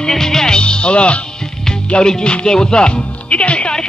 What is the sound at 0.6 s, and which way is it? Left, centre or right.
Speech, left.